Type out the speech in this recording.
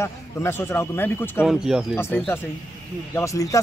तो मैं सोच रहा हूँ कि मैं भी कुछ करूँ। कौन किया अश्लीलता? अश्लीलता से ही। जब अश्लीलता।